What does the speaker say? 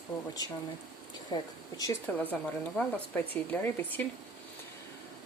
Овочами. Хек почистила, замаринувала, спеції для риби, сіль.